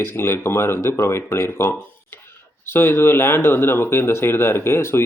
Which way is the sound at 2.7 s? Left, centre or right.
Left.